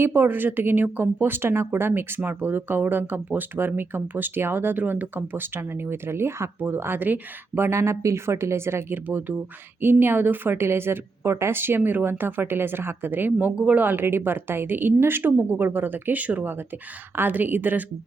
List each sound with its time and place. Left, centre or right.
0.0 s speech: right
7.7 s speech: right
9.0 s a woman's voice: right